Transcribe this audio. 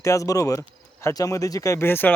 त्याचबरोबर ह्याच्यामध्ये जी काही भेसळ.